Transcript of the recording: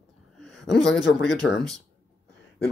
The Tlingits are on pretty good terms. Then